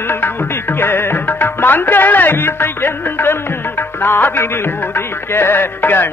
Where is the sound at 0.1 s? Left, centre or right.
Left.